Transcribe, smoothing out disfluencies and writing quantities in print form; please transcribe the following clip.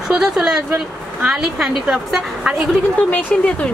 সোজা চলে আসবেন আলিফ হ্যান্ডিক্রাফটসে। আর এগুলি কিন্তু মেশিন দিয়ে তৈরি।